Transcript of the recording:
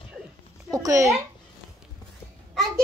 Okay.